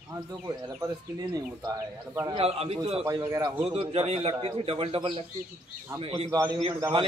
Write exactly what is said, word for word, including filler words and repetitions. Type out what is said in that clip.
हाँ, देखो हेल्पर इसके लिए नहीं होता है, हेल्पर अभी तो सफाई वगैरह हो दो दो जने लगती थी, डबल डबल लगती थी। हाँ, कुछ गाड़ियों में डबल।